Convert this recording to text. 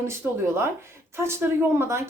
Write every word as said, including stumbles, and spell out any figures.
Kullanışlı oluyorlar. Taçları yolmadan.